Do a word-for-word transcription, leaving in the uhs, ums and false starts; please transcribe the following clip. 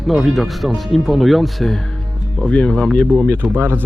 No, widok stąd imponujący. Powiem Wam, nie było mnie tu bardzo.